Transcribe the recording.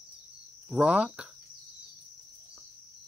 Rock.